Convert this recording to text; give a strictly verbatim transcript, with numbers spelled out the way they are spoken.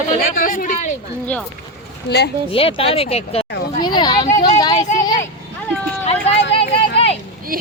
જો. લે. લે, તારે કઈક. ઊભી રે, આમ જો ગાય છે. ગાય ગાય ગાય ગાય.